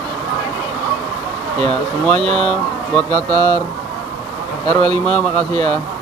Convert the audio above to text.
Ya, semuanya buat Qatar RW 5 makasih ya.